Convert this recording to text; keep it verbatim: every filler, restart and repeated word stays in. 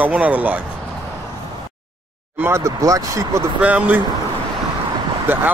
I want out of life? Am I the black sheep of the family? The